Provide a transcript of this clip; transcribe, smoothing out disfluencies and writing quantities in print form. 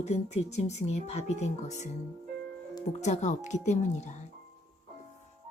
모든 들짐승의 밥이 된 것은 목자가 없기 때문이라.